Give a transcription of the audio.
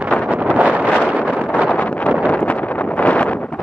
(no speech)